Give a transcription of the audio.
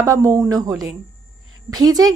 বাবা মৌন হলেন। ভিজে।